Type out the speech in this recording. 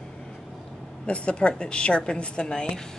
That's the part that sharpens the knife.